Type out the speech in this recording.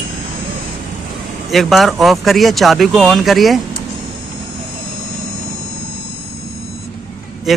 एक बार ऑफ करिए, चाबी को ऑन करिए। एक।